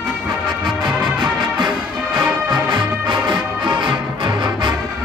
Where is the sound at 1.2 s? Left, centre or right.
Right.